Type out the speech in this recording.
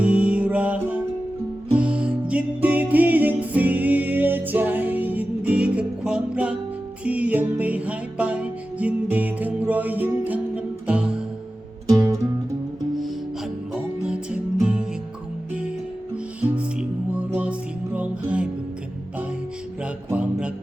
รัก ยินดีที่ยังเสียใจ ยินดีกับความรักที่ยังไม่หายไป ยินดีทั้งรอยยิ้มทั้งน้ำตา หันมองมาทางนี้ยังคงมี เสียงหัวเราะเสียงร้องไห้ปนกันไป รักความรัก